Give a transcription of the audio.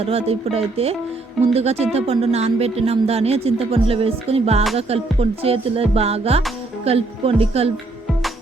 తర్వాత ఇప్పుడైతే ముందుగా చింతపండు నానబెట్టినాం, దాన్ని చింతపండులో వేసుకొని బాగా కలుపుకోండి. చేతిలో బాగా కలుపుకోండి.